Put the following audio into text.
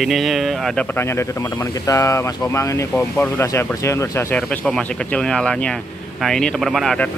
Ini ada pertanyaan dari teman-teman kita, Mas Komang, ini kompor sudah saya bersihin, sudah saya servis, kok masih kecil nyalanya. Nah ini teman-teman ada.